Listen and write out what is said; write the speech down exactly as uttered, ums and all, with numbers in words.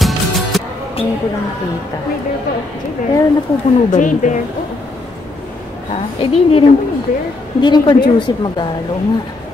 Ngayon ko lang nakita. May bear po. J-Bear. Pero napupuno ba rito? J-Bear. Oo. Ha? Eh di hindi rin, Bear. hindi rin conducive mag-alo nga.